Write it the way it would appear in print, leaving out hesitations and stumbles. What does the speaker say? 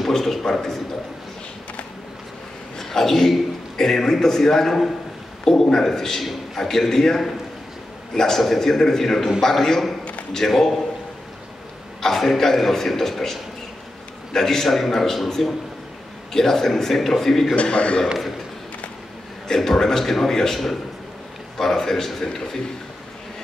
Presupuestos participativos. Allí, en el Movimiento Ciudadano, hubo una decisión. Aquel día, la Asociación de Vecinos de un barrio llevó a cerca de 200 personas. De allí salió una resolución, que era hacer un centro cívico en un barrio de Albacete. El problema es que no había suelo para hacer ese centro cívico.